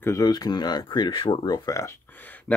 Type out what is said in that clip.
because those can create a short real fast.